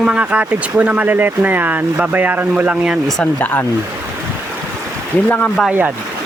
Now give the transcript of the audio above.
Mga cottage po na maliliit na yan, babayaran mo lang yan 100. Yun lang ang bayad.